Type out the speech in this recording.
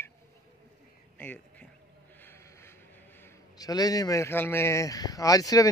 ये देखें। चले जी, मेरे ख्याल में आज सिर्फ।